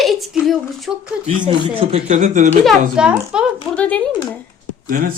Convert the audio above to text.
Etkiliyor bu? Çok kötü sesi. Bilmiyorum, bir köpeklerde denemek Bir dakika. lazım bunu. Baba, burada deneyeyim mi? Dene.